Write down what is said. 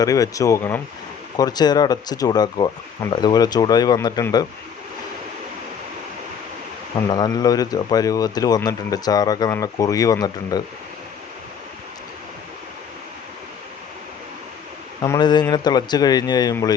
കറി വെച്ച് നോക്കണം. കുറച്ച് നേരം അടച്ച് ചൂടാക്കുക. കണ്ടോ, ഇതുപോലെ ചൂടായി വന്നിട്ടുണ്ട്. കണ്ടോ, നല്ലൊരു പരുവത്തിൽ വന്നിട്ടുണ്ട്. ചാറൊക്കെ നല്ല കുറുകി വന്നിട്ടുണ്ട്. നമ്മളിതിങ്ങനെ തിളച്ച് കഴിഞ്ഞ് കഴിയുമ്പോൾ.